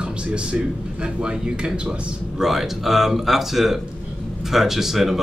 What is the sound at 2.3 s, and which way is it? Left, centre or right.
Speech, centre.